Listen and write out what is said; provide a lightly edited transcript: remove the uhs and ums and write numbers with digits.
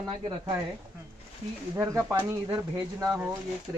बना के रखा है कि इधर का पानी इधर भेजना हो, ये।